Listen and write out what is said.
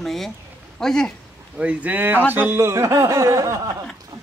মেয়ে। ওই যে আসল লোক।